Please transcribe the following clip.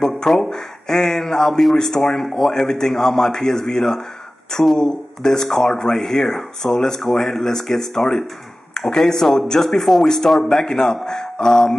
Pro, and I'll be restoring everything on my PS Vita to this card right here. So let's go ahead, let's get started. Okay, so just before we start backing up,